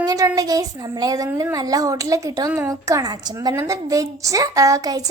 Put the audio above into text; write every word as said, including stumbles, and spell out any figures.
തുടങ്ങിയിട്ടുണ്ട് ഗൈസ്. നമ്മളേതെങ്കിലും നല്ല ഹോട്ടലിൽ കിട്ടുമോ നോക്കുകയാണ്. അച്ഛൻ പറഞ്ഞത് വെജ് കഴിച്ച.